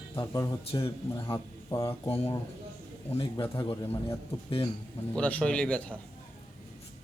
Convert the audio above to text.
তারপর হচ্ছে মানে হাত পা কোমর অনেক ব্যথা করে, মানে এত পেন, মানে পুরো শরীরে ব্যথা।